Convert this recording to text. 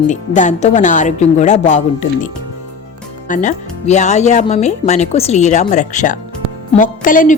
దాంతో మన ఆరోగ్యం కూడా బాగుంటుంది. మన వ్యాయామమే మనకు శ్రీరామ రక్ష. మొక్కలను.